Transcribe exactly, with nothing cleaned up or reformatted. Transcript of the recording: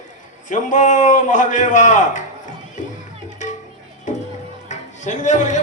Shambho Mahadeva. ಶನಿದೇವರಿಗೆ.